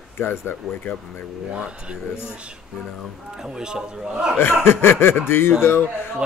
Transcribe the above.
Guys that wake up and they want to do this, you know. I wish I was a rock star. Do you though?